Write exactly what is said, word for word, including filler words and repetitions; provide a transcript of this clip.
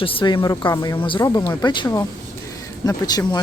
Щось своїми руками йому зробимо і печиво напечемо.